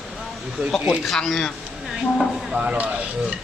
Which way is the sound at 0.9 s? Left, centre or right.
Centre.